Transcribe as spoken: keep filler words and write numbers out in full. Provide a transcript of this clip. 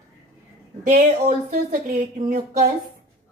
They also secrete mucus.